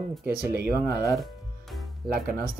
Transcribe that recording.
Que se le iban a dar la canasta.